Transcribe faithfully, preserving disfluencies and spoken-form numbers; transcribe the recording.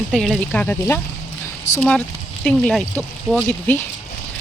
ಅಂತ ಹೇಳೋದಕ್ಕಾಗೋದಿಲ್ಲ. ಸುಮಾರು ತಿಂಗಳಾಯಿತು ಹೋಗಿದ್ವಿ.